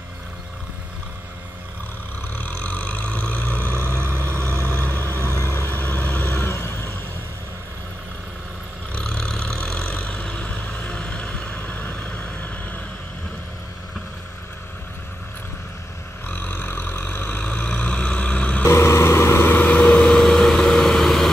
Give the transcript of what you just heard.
(no speech)